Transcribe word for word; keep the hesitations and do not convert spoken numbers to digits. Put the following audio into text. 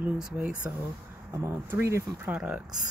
Lose weight, so I'm on three different products.